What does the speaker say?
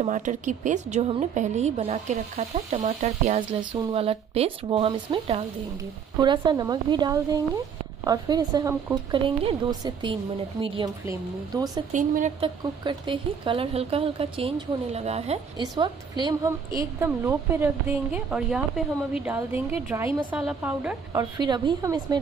टमाटर की पेस्ट जो हमने पहले ही बना के रखा था, टमाटर प्याज लहसुन वाला पेस्ट, वो हम इसमें डाल देंगे। थोड़ा सा नमक भी डाल देंगे और फिर इसे हम कुक करेंगे 2 से 3 minute medium flame में। 2 से 3 मिनट तक कुक करते ही कलर हल्का हल्का चेंज होने लगा है। इस वक्त फ्लेम हम एकदम लो पे रख देंगे और यहाँ पे हम अभी डाल देंगे ड्राई मसाला पाउडर और फिर अभी हम इसमें